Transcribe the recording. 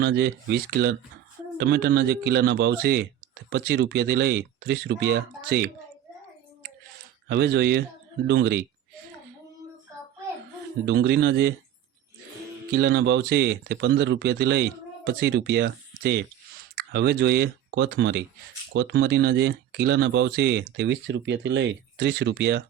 જે 20 કિલા ટમેટાના જે કિલાના ભાવ છે તે 25 રૂપિયાથી લઈ 30 રૂપિયા છે. હવે જોઈએ ડુંગળી. ડુંગળીના જે કિલાના ભાવ છે તે 15 રૂપિયાથી લઈ 25 રૂપિયા છે. હવે જોઈએ કોથમરી. કોથમરીના જે કિલાના ભાવ છે તે 20 રૂપિયાથી લઈ 30 રૂપિયા.